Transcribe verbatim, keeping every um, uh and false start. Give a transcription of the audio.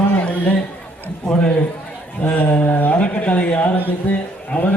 முறையிலே ஒரு அஹ், அறக்கட்டளையை ஆரம்பித்து அவர்.